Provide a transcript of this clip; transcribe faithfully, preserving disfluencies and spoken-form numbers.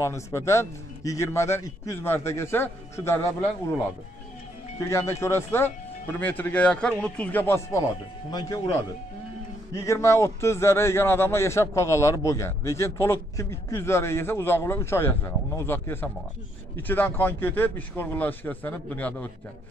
Nisbatan yigirmadan ikki yuz martagacha shu darra bilan uriladi. Kirganda ko'rasizlar, bir metrga yaqin uni tuzga bosib oladi. Undan keyin uradi. Yigirma o'ttiz zarra yegan odamlar yashab qolganlari bo'lgan. Lekin to'liq kim ikki yuz zarra yesa, uzog'i bilan uch oy yashagan. Undan uzoqqa yashamagan. Ichidan qon ketib, ichki organlar shikastlanib dunyodan o'tgan.